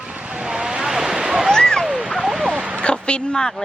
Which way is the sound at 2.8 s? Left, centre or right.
Left.